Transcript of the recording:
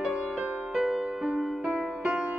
(no speech)